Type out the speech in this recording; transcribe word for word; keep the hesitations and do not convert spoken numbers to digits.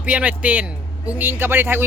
เปลี่ยนไว้เต้นอุ้งอิงกับบริไทย.